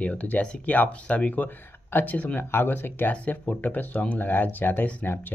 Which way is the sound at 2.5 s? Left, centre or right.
Left.